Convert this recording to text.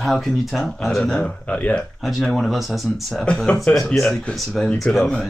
How can you tell? How do you know? Yeah. How do you know one of us hasn't set up a sort of secret surveillance camera?